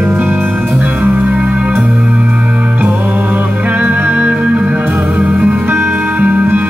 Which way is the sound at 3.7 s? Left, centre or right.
Right.